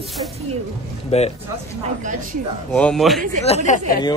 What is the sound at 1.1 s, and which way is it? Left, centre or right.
Speech, left.